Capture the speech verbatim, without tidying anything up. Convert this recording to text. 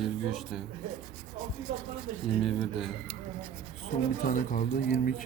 Yirmi üç de yok. Yirmi bir de yok. Son bir tane kaldı. yirmi iki.